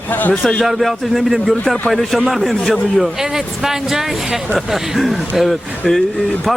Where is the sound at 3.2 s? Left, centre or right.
Centre.